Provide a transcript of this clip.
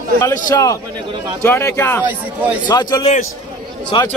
40 6 টাকা 46 6।